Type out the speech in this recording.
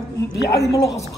Biyo cadi ma loo.